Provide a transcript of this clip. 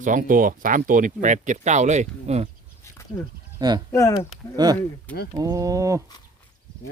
สองตัวสามตัวนี่879เลยเออ เออ เออ เออ โอ้